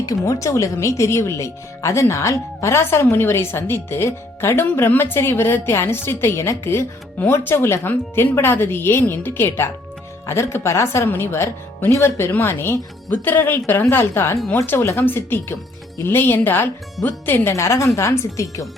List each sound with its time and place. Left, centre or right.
0.0 s speech: left
17.5 s speech: left